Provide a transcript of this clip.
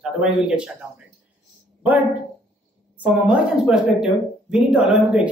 Otherwise, we'll get shut down, right? But from a merchant's perspective, we need to allow him to